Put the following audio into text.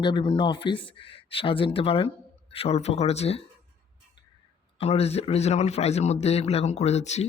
বিভিন্ন অফিস সাজিয়ে নিতে পারেন স্বল্প খরচে। আমরা রিজনেবল প্রাইসের মধ্যে এগুলো এখন করে যাচ্ছি।